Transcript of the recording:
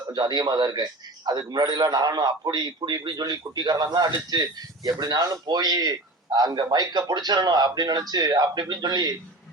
கொஞ்சம் அதிகமா தான் இருக்கேன். அதுக்கு முன்னாடி எல்லாம் நானும் அப்படி இப்படி இப்படி சொல்லி குட்டிக்காரெல்லாம் தான் அடிச்சு எப்படினாலும் போய் அங்க மைக்க புடிச்சிடணும் அப்படின்னு நினைச்சு அப்படி இப்படின்னு சொல்லி.